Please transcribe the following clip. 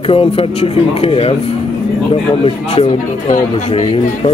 Corn-fed chicken Kiev. Don't want the chilled aubergine.